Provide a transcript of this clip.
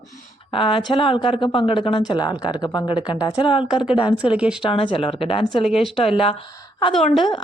ചില ആൾക്കാർക്ക് പങ്കെടുക്കണം, ചില ആൾക്കാർക്ക് പങ്കെടുക്കണ്ട. ചില ആൾക്കാർക്ക് ഡാൻസ് കളിക്കാൻ ഇഷ്ടമാണ്, ചിലവർക്ക് ഡാൻസ് കളിക്കാൻ ഇഷ്ടമല്ല. അതുകൊണ്ട്.